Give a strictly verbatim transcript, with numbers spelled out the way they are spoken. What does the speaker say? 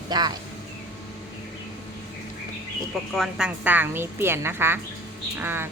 ได้ อุปกรณ์ต่างๆมีเปลี่ยนนะคะ อ่า